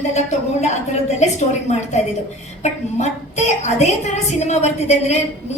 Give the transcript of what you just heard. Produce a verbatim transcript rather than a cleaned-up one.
ಎಲ್ಲ ತಗೊಂಡು ಆ ಥರದ್ದಲ್ಲೇ ಸ್ಟೋರಿ ಮಾಡ್ತಾ ಇದ್ದಿದ್ದು. ಬಟ್ ಮತ್ತೆ ಅದೇ ತರ ಸಿನಿಮಾ ಬರ್ತಿದೆ ಅಂದ್ರೆ.